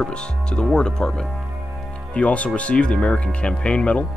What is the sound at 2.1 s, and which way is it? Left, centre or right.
Speech, left.